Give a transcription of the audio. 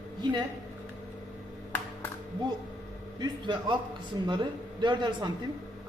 Yine bu üst ve alt kısımları 4'er santim.